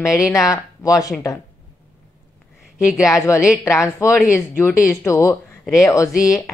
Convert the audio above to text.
Medina, Washington. He gradually transferred his duties to Ray Ozzie.